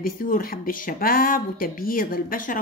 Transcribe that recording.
بثور حب الشباب وتبييض البشرة.